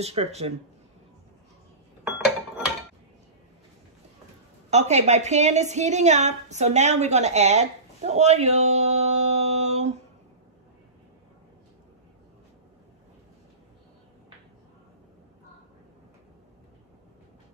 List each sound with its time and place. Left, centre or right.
0.0 s speech: centre
4.6 s a woman's voice: centre